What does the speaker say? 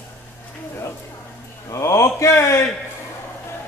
Yep. Okay.